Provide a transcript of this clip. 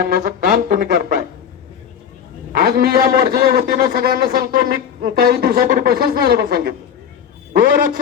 आणण्याचं काम तुम्ही करताय. आज मी या मोर्चाच्या वतीनं सगळ्यांना सांगतो, मी काही दिवसापूर्वी प्रशासनाला पण सांगितलं, गोरक्षा.